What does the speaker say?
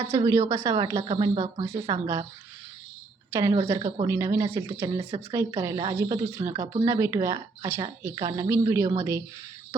आजचा व्हिडिओ कसा वाटला कमेंट बॉक्समध्ये सांगा. चॅनलवर जर का कोणी नवीन असेल तर चॅनलला सबस्क्राईब करायला अजिबात विसरू नका. पुन्हा भेटूया अशा एका नवीन व्हिडिओमध्ये.